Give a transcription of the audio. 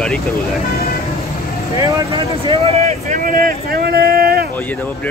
गाड़ी करोला है। और ये नंबर प्लेट।